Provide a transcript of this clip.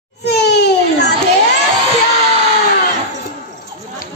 Radhe.